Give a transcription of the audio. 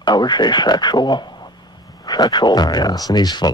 I would say sexual. Sexual, All right, yeah. Listen, he's full.